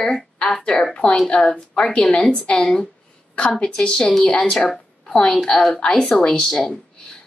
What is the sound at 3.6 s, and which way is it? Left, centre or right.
Speech, left.